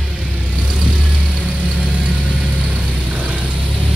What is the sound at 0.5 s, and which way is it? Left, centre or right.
Vehicle, right.